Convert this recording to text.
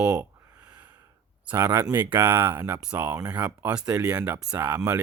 สหรัฐอเมริกาอันดับ 2 นะครับ ออสเตรเลียอันดับ 3 มาเล